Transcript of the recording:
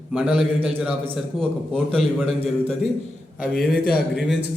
మండల అగ్రికల్చర్ ఆఫీసర్కు ఒక పోర్టల్ ఇవ్వడం జరుగుతుంది. అవి ఏవైతే ఆ గ్రీవెన్స్.